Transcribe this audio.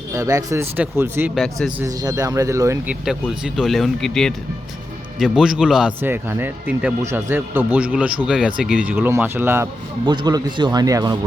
Back সাইজটা খুলছি, back সাইজের সাথে আমরা যে লোয়েন কিটটা খুলছি, তো লোয়েন কিটের যে বুশগুলো আছে এখানে তিনটা বুশ আছে, তো বুশগুলো শুকে গেছে, গিরিজগুলো মাশাআল্লাহ বুশগুলো কিছু হয়নি এখনো।